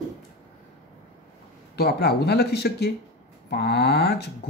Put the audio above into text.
તો આપણે આવું ના લખી શકીએ? 5.